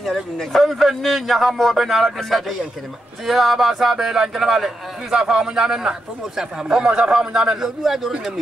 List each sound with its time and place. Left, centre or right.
0.0 s a man's voice: centre